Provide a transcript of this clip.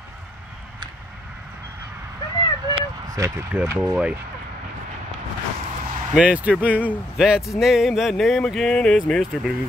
Come here, Blue. Such a good boy. Mr. Blue, that's his name. That name again is Mr. Blue.